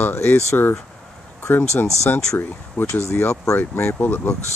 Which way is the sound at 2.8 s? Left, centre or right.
Left.